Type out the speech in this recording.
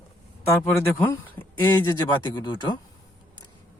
তারপরে দেখুন এই যে বাতিগুলো দুটো,